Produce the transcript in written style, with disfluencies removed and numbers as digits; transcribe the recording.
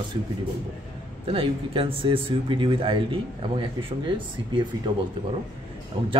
COPD বলবো, তাই না? You can say COPD with ILD এবং একই সঙ্গে সিপিএফইটাও বলতে পারো। এবং।